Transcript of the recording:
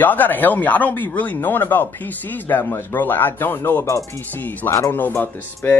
Y'all gotta help me. I don't be really knowing about PCs that much, bro. Like, I don't know about PCs. Like, I don't know about the specs.